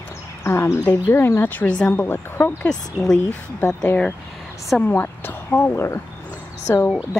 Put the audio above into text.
They very much resemble a crocus leaf, but they're somewhat taller. So